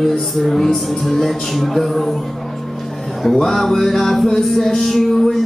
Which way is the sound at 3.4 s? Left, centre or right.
Centre.